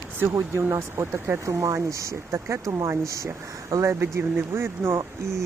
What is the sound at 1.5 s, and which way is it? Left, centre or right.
Speech, right.